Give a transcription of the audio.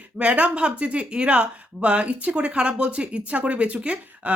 Madam ভাবছে যে এরা বা ইচ্ছে করে খারাপ বলছে, ইচ্ছা করে বেচুকে।